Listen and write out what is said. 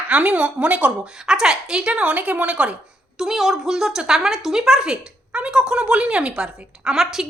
আমি মনে করব। আচ্ছা, এইটা না অনেকে মনে করে তুমি ওর ভুল ধরছো, তার মানে তুমি পারফেক্ট। আমি কখনো বলিনি আমি পারফেক্ট। আমার ঠিক।